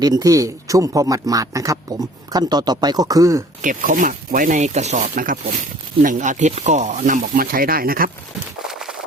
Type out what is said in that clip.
ดินที่ชุ่มพอหมาดๆนะครับผมขั้นตอนต่อไปก็คือ เก็บข้าวหมักไว้ในกระสอบนะครับผม1 อาทิตย์ก็นำออกมาใช้ได้นะครับ